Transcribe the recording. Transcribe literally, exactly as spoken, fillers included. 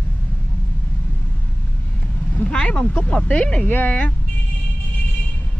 Mình thấy bông cúc màu tím này ghê á.